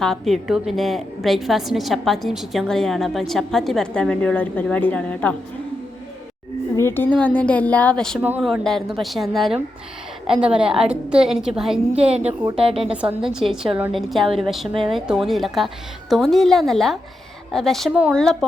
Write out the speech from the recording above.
കാപ്പി ഇട്ടു. പിന്നെ ബ്രേക്ക്ഫാസ്റ്റിന് ചപ്പാത്തിയും ചിക്കൻ കറിയാണ്. അപ്പം ചപ്പാത്തി പരത്താൻ വേണ്ടിയുള്ള ഒരു പരിപാടിയിലാണ് കേട്ടോ. വീട്ടിൽ നിന്ന് വന്നതിന്റെ എല്ലാ വിഷമങ്ങളും ഉണ്ടായിരുന്നു. പക്ഷേ എന്നാലും എന്താ പറയുക, അടുത്ത് എനിക്ക് ഭയങ്കര എന്റെ കൂട്ടായിട്ട് എന്റെ സ്വന്തം ചേച്ചിയുള്ളതുകൊണ്ട് എനിക്ക് ആ ഒരു വിഷമമേ തോന്നിയില്ല. തോന്നിയില്ല എന്നല്ല, വിഷമം ഉള്ളപ്പം.